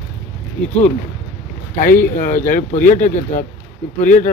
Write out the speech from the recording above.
इथून काही ज्यावेळी पर्यटक येतात ते पर्यटक.